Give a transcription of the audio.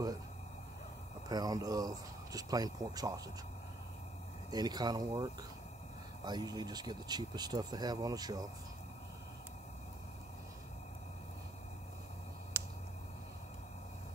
Put a pound of just plain pork sausage. Any kind of work. I usually just get the cheapest stuff they have on the shelf.